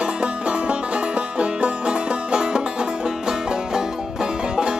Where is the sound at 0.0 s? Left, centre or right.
Right.